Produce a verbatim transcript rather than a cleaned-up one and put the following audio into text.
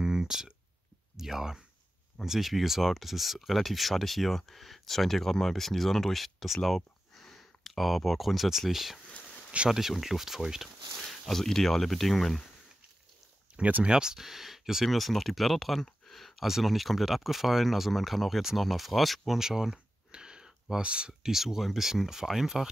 Und ja, an sich, wie gesagt, es ist relativ schattig hier. Es scheint hier gerade mal ein bisschen die Sonne durch das Laub. Aber grundsätzlich schattig und luftfeucht. Also ideale Bedingungen. Und jetzt im Herbst, hier sehen wir, es sind noch die Blätter dran. Also sind noch nicht komplett abgefallen. Also man kann auch jetzt noch nach Fraßspuren schauen, was die Suche ein bisschen vereinfacht.